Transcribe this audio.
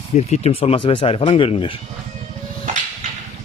Bir fityum solması vesaire falan görünmüyor.